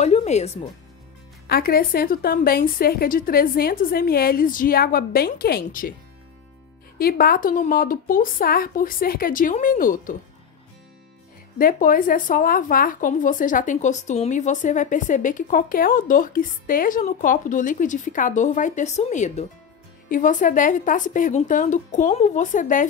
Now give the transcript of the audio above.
Olho mesmo. Acrescento também cerca de 300 ml de água bem quente. E bato no modo pulsar por cerca de 1 minuto. Depois é só lavar como você já tem costume e você vai perceber que qualquer odor que esteja no copo do liquidificador vai ter sumido. E você deve estar se perguntando como você deve